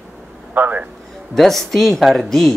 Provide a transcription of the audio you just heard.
بله. دستی ہردی.